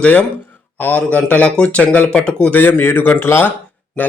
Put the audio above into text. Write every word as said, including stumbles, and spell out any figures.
ఉదయం ఆరు గంటలకు, చెంగల్పట్టుకు ఉదయం ఏడు గంటల.